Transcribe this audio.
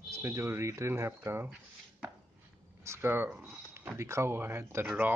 इसमें जो रिटर्न है आपका, इसका लिखा हुआ है the rock.